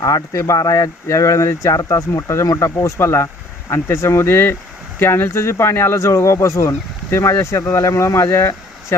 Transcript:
8 ते 12 या वेळेमध्ये 4 तास मोठाच्या मोठा पाऊस पडला आणि त्याच्यामध्ये कॅनलचं जे पाणी आलं जळगावपासून ते माझ्या शेतात आल्यामुळं माझ्या.